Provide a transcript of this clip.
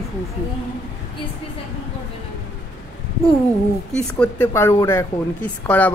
Kiss ফিস একদম করবে না। কিস করতে পারবো না এখন, কিস করা।